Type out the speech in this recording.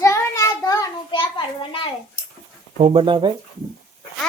ધોનું paper બનાવે. હું બનાવે? આ.